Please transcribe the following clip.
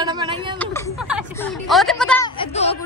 اوہ تے پتہ ایہہ دو۔